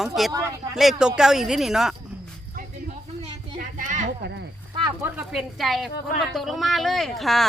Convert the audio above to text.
27เลขตัวเก่าอีกนิดนี่เนาะ ป้าฝนก็เป็นใจฝนก็ตกลงมาเลย ค่ะ